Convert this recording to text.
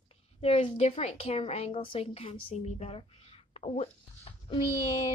There's different camera angles so you can kind of see me better. Me.